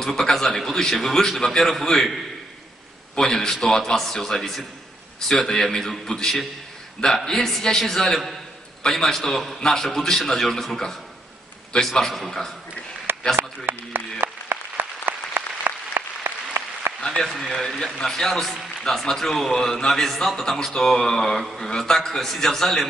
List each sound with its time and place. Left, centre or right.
0.0 s a man's voice: centre
3.2 s a man's voice: centre
13.4 s a sound: right
14.2 s applause: right
17.0 s a man's voice: centre